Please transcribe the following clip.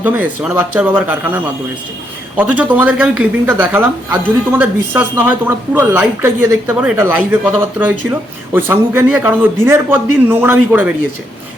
মাধ্যমে এসছে, মানে বাচ্চার বাবার কারখানার মাধ্যমে এসছে। অথচ তোমাদেরকে আমি ক্লিপিংটা দেখালাম, আর যদি তোমাদের বিশ্বাস না হয় তোমরা পুরো লাইভটা গিয়ে দেখতে পারো। এটা লাইভে কথাবার্তা হয়েছিল ওই সাঙ্গুকে নিয়ে, কারণ ও দিনের পর দিন নোংরামি করে বেরিয়েছে।